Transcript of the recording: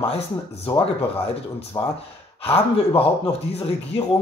Meisten Sorge bereitet. Und zwar, haben wir überhaupt noch diese Regierung?